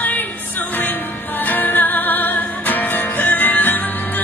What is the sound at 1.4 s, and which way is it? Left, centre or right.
Music, left.